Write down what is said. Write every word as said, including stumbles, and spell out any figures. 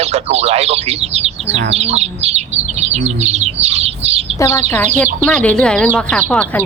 ก็ถูกหลายก็ผิด ครับ อืม แต่ว่าก็เฮ็ดมาเรื่อยๆแม่นบ่ค่ะพ่อคัน